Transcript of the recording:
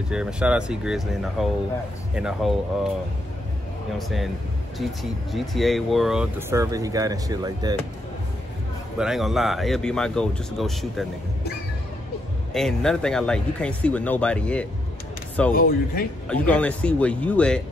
Jeremy. Shout out to Grizzly and the whole, you know what I'm saying, GTA world, the server he got and shit like that. But I ain't gonna lie, it'll be my goal just to go shoot that nigga. And another thing I like, you can't see where nobody at. So Oh, you can't? You gonna see where you at.